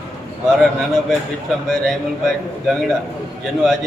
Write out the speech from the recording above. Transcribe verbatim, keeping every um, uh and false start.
મારા નાનાભાઈ બિરસામભાઈ રાયમલભાઈ ગાંગડા, જેનો આજે.